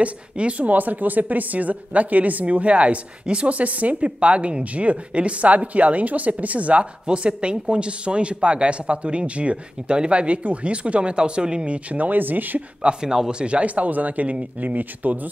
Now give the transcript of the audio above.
E isso mostra que você precisa daqueles R$ 1.000. E se você sempre paga em dia, ele sabe que além de você precisar, você tem condições de pagar essa fatura em dia. Então ele vai ver que o risco de aumentar o seu limite não existe, afinal você já está usando aquele limite todos os